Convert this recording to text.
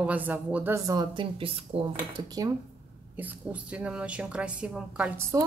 Завода с золотым песком, вот таким искусственным, но очень красивым кольцо.